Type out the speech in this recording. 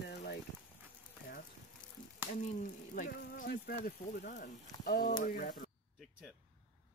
Like, Halves? I mean, like, No, I'd rather fold it on. Oh, Wrap it. Dick tip.